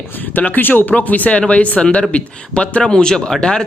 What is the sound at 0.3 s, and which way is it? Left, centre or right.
Speech, left.